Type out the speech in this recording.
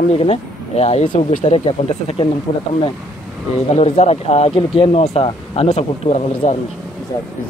Né? É isso eu gostaria que acontecesse aqui em Nampula também. E valorizar aquilo que é a nossa cultura, valorizarmos. Exato.